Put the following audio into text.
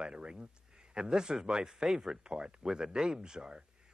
Lettering, and this is my favorite part where the names are.